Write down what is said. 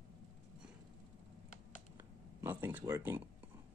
Nothing's working.